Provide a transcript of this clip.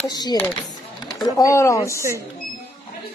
الشيرات ال orange.